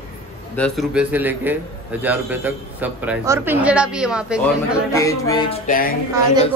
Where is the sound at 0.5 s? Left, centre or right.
Centre.